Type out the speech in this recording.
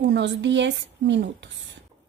Unos 10 minutos.